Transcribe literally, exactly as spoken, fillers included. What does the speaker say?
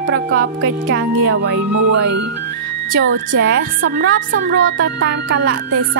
ប្រកបកិច្ចការងារអ្វីមួយ ចូរចេះសម្របសម្រួលទៅតាមកាលៈទេសៈ។